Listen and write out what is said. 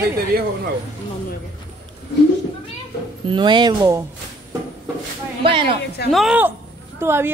¿Aceite viejo o nuevo? No, nuevo. Nuevo. Bueno, no, todavía.